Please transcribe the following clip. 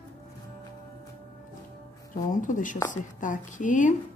Pronto, deixa eu acertar aqui.